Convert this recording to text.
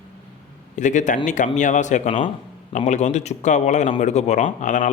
இதுக்கு தண்ணி கம்மியாக தான் சேர்க்கணும். நம்மளுக்கு வந்து சுக்கா போல் நம்ம எடுக்க போகிறோம். அதனால்.